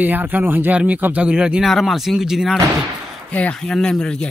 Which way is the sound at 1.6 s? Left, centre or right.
Centre.